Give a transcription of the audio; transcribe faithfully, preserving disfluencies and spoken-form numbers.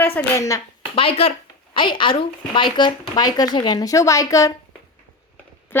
सगळ्यांना बाय कर. आई आरू, बाय कर, बाय कर सगळ्यांना. शो, बाय कर.